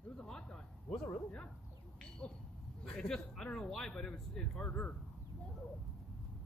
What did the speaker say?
It was a hot dye. Was it really? Yeah. Oh, it just, I don't know why, but it was harder.